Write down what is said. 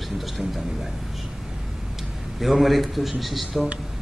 330.000 años. De Homo erectus, insisto,